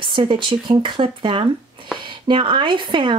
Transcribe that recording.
So that you can clip them. Now I found